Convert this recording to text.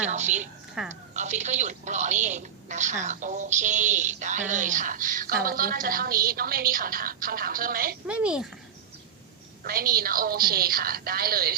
ออฟฟิศ ค่ะ ออฟฟิศก็อยู่ทองหล่อนี่เองนะคะ ค่ะ โอเค ได้เลยค่ะ ก็เบื้องต้นน่าจะเท่านี้ น้องเมย์มีคำถามเพิ่มไหม ไม่มีค่ะ ไม่มีนะโอเคค่ะ ได้เลย